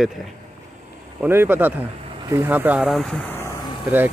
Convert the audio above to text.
थे। उन्हें भी पता था कि यहाँ पे आराम से रह।